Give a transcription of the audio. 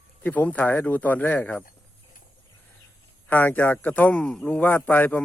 ที่ผมถ่ายให้ดูตอนแรกครับ ห่างจากกระท่อมลุงวาดไปประ